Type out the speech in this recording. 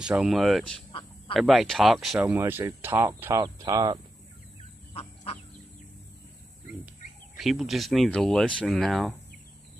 So much. Everybody talks so much. They talk, talk, talk. People just need to listen now.